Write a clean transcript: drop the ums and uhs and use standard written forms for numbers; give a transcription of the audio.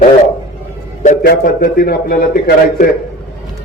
हा, तर त्या पद्धतीनं आपल्याला ते करायचंय.